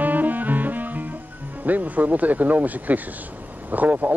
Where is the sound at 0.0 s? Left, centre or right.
Right.